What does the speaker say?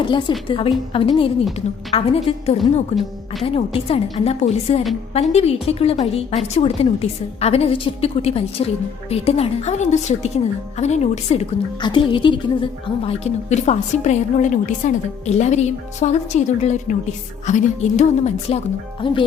കടലാസ് എടുത്ത് അവൾ അവന് നേരെ നീട്ടുന്നു. അവനത് തുറന്നു നോക്കുന്നു. അതാ നോട്ടീസാണ്. അന്നാ പോലീസുകാരൻ വലന്റെ വീട്ടിലേക്കുള്ള വഴി വരച്ചു കൊടുത്ത നോട്ടീസ്. അവനത് ചുരുട്ടിക്കൂട്ടി വലിച്ചെറിയുന്നു. പെട്ടെന്നാണ് അവൻ എന്തോ ശ്രദ്ധിക്കുന്നത്. അവനെ നോട്ടീസ് എടുക്കുന്നു. അതിൽ എഴുതിയിരിക്കുന്നത് അവൻ വായിക്കുന്നു. ഒരു ഫാസ്റ്റിംഗ് പ്രയറിനുള്ള നോട്ടീസാണത്. എല്ലാവരെയും സ്വാഗതം ചെയ്തുകൊണ്ടുള്ള ഒരു നോട്ടീസ്. അവന് എന്തോ ഒന്ന് മനസ്സിലാകുന്നു. അവൻ.